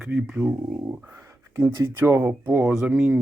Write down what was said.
Кріплю в кінці цього по заміні.